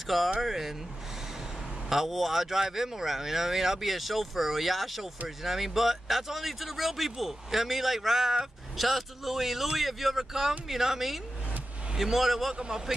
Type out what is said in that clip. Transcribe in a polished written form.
Car and I'll drive him around, you know what I mean? I'll be a chauffeur or y'all chauffeurs, you know what I mean? But that's only to the real people, you know what I mean? Like Raph, shout out to Louie. Louie, if you ever come, you know what I mean? You're more than welcome. I'll pick